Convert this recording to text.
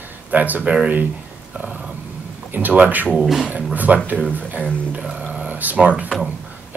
That's a very intellectual and reflective and smart film.